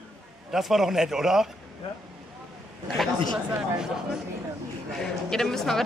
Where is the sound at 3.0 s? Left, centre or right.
Centre.